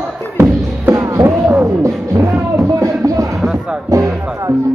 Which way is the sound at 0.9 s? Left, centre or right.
Right.